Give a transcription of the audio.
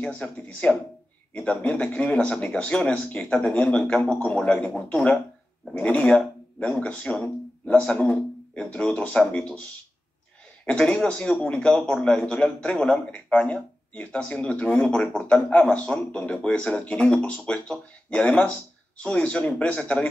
Artificial y también describe las aplicaciones que está teniendo en campos como la agricultura, la minería, la educación, la salud, entre otros ámbitos. Este libro ha sido publicado por la editorial Trébolam en España y está siendo distribuido por el portal Amazon, donde puede ser adquirido, por supuesto, y además su edición impresa estará